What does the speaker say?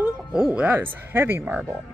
Oh, that is heavy marble.